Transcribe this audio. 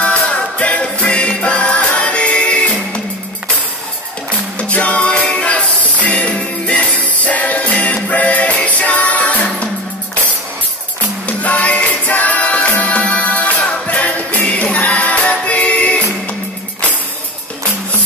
Everybody, join us in this celebration. Light up and be happy.